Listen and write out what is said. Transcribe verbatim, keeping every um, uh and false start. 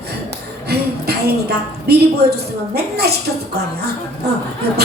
에휴, 다행이다. 미리 보여줬으면 맨날 시켰을 거 아니야. 어, 이거.